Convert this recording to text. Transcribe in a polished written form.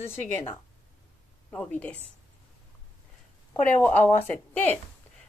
しげな帯です。これを合わせて、